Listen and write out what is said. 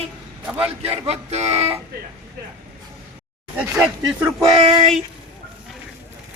Double care फक्त 130 रुपये.